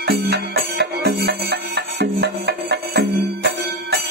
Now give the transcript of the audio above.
(no speech)